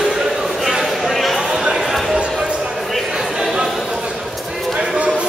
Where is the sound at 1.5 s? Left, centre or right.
Centre.